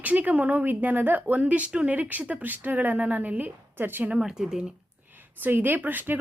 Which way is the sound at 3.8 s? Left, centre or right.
Right.